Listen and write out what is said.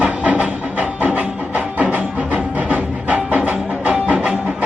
(no speech)